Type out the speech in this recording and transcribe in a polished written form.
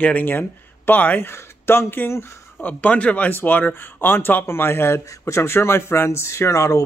Getting in by dunking a bunch of ice water on top of my head, which I'm sure my friends here in Ottawa.